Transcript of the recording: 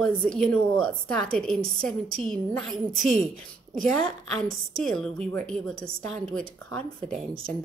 Was, you know, started in 1790. Yeah, and still we were able to stand with confidence and